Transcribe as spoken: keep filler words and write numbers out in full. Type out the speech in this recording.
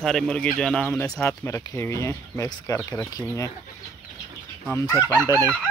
सारी मुर्गी जो है ना हमने साथ में रखी हुई हैं, मिक्स करके रखी हुई हैं। हम सिर्फ अंडे नहीं।